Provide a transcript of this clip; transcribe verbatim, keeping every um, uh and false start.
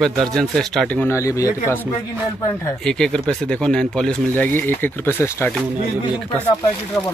दर्जन से स्टार्टिंग होने वाली है भैया के पास में। की नेल पेंट है। एक एक रुपए से देखो नैन पॉलिश मिल जाएगी, एक एक रुपए से स्टार्टिंग होने वाली है भैया के पास। का पैकेट रबड़।